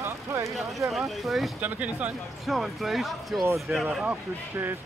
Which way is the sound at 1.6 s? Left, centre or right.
Right.